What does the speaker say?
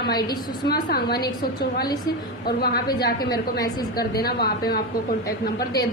ID Sushma Sangwan 144 और वहाँ पे जाके मेरे को मैसेज कर देना, वहाँ पे मैं आपको कॉन्टैक्ट नंबर दे।